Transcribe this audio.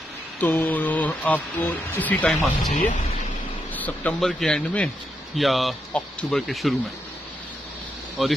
तो आपको इसी टाइम आना चाहिए, सितंबर के एंड में या अक्टूबर के शुरू में। और